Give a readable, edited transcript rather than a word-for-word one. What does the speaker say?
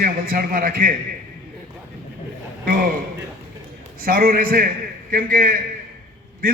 વલસાડમાં રાખે તો સારું રહેશે, કેમ કે.